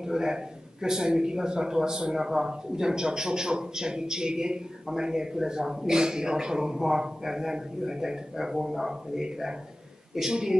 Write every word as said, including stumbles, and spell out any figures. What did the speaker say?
Tőle, köszönjük igazgatóasszonynak a ugyancsak sok-sok segítségét, amely nélkül ez a ünnepi alkalom ma nem jöhetett volna létre. És úgy.